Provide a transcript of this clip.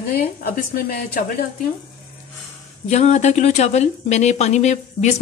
गए हैं। अब इसमें मैं चावल डालती हूँ। यहाँ आधा किलो चावल मैंने पानी में 20